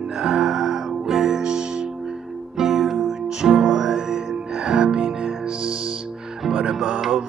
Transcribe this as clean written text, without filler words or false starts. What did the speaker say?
I wish you joy and happiness, but above